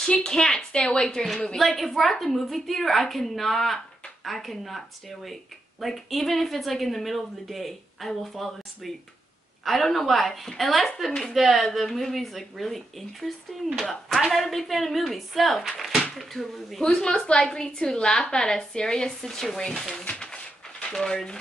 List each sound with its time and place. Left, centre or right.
0.0 s a woman's voice: centre
1.2 s a woman's voice: centre
16.8 s a woman's voice: centre
20.1 s a sound: left
20.9 s a woman's voice: centre